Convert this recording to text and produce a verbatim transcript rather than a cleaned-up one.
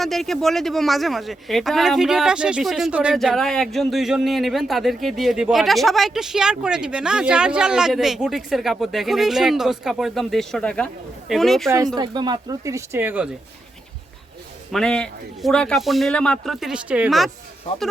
আপনাদেরকে বলে দিব মাঝে মাঝে। আপনারা এটা আমরা আপনি ভিডিওটা শেষ পর্যন্ত বিশেষ করে দেখবেন। যারা একজন দুইজন নিয়ে নেবেন তাদেরকে দিয়ে দিব আগে। এটা সবাই একটু শেয়ার করে দিবে না, যার জি, এগুলো এই যে যার লাগবে। বুটিক্সের কাপড় দেখেন, এগুলো এক খুবই সুন্দর। গজ কাপড়ের দাম দেড়শো টাকা। এগুলো প্রাইস অনেক সুন্দর। থাকবে মাত্র তিরিশ টাকা গজে, মানে পুরা কাপড় নিলে মাত্র তিরিশ টাকা গজ। মাত্র।